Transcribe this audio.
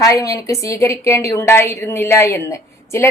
എനിക്ക് സ്വീകരിക്കേണ്ടിയുണ്ടായിരുന്നില്ല എന്ന്. ചില.